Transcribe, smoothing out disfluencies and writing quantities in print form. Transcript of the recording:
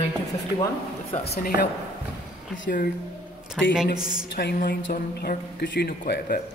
1951, if that's any help with your dating of timelines on her, because you know quite a bit.